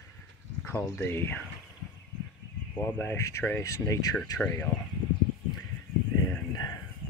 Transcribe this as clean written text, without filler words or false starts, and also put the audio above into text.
Called the Wabash Trace Nature Trail. And